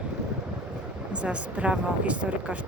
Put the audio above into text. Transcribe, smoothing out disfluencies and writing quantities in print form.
Za sprawą historyka.